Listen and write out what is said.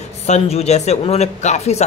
संजू जैसे उन्होंने काफ़ी।